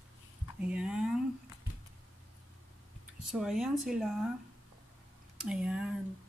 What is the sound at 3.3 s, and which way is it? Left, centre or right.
Speech, centre.